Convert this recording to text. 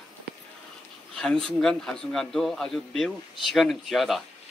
한순간 한순간도 아주 매우 시간은 귀하다.